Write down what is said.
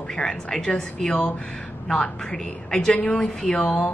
Appearance. I just feel not pretty. I genuinely feel